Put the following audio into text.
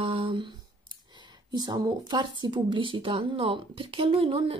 diciamo, farsi pubblicità, no, perché a lui non,